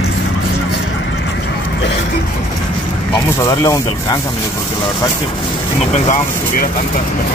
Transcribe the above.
Vamos a darle a donde alcanza, amigos, porque la verdad que no pensábamos que hubiera tantas personas.